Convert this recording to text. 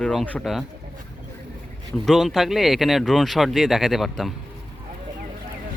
অংশটা ড্রোন থাকলে এখানে ড্রোন শট দিয়ে দেখাতে পারতাম।